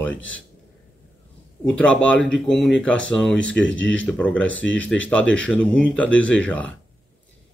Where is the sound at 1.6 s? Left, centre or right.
Centre.